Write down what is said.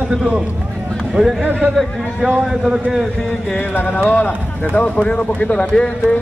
Muy bien, esta es la exhibición, esto no quiere decir que es la ganadora. Le estamos poniendo un poquito de ambiente.